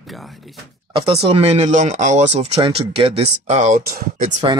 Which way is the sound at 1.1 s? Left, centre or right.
Right.